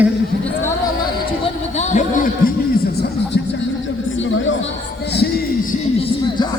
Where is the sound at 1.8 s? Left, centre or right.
Left.